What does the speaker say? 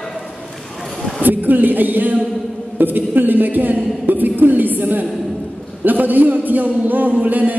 في كل أيام وفي كل مكان وفي كل زمان. لقد يعطي الله لنا.